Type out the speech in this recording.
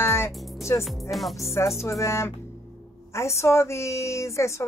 I just am obsessed with them. I saw these, I saw